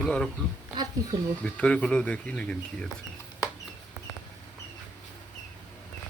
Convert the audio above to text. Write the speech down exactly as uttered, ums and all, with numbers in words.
খুলো, আরো খুলো। আর কি খুলবো? ভিতরে খুলো, দেখি না কেন কি আছে।